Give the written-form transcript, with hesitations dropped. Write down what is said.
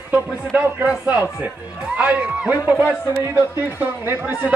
Хто присідав, красавці. А ви побачите на відео тих, хто не присідав.